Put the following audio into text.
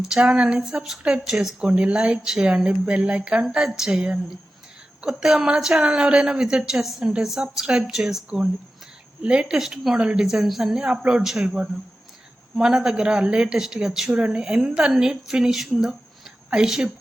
ఛానల్ని సబ్స్క్రైబ్ చేసుకోండి, లైక్ చేయండి, bell icon touch చేయండి. కొత్తగా మన ఛానల్ ఎవరైనా విజిట్ చేస్తుంటే సబ్స్క్రైబ్ చేసుకోండి. Latest model designs అన్నీ అప్లోడ్ చేయబడును మన దగ్గర. లేటెస్ట్గా చూడండి ఎంత నీట్ ఫినిష్ ఉందో. I shape.